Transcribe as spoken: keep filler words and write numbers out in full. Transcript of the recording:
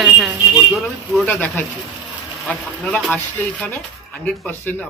ওর জন্য আমি পুরোটা দেখাচ্ছি। আর আপনারা আসলে এখানে হান্ড্রেড পার্সেন্ট।